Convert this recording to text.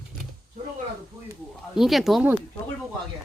저런 거라도 보이고. 아유, 이게 너무 벽을 보고 하게.